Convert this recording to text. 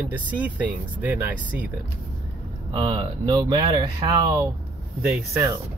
To see things, then I see them. No matter how they sound.